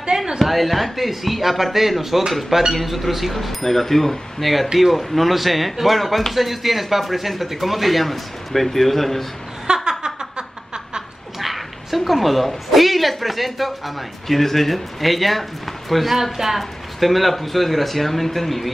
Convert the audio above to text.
Adelante, sí, aparte de nosotros, pa, ¿tienes otros hijos? Negativo. Negativo, no lo sé, ¿eh? Bueno, ¿cuántos años tienes, pa? Preséntate, ¿cómo te llamas? 22 años. Son como dos. Y les presento a Mai. ¿Quién es ella? Ella, pues, La adoptada. Usted me la puso desgraciadamente en mi vida.